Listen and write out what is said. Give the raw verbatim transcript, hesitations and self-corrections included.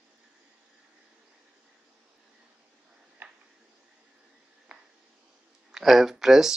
I have pressed.